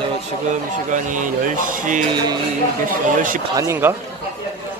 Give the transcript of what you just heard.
지금 시간이 10시, 몇 시, 10시 반인가?